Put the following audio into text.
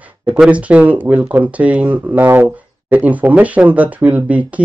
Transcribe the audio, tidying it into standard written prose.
The query string will contain now the information that will be key.